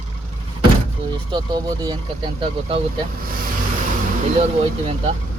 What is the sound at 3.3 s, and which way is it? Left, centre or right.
Vehicle, right.